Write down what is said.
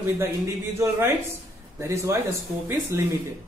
With the individual rights, that is why the scope is limited.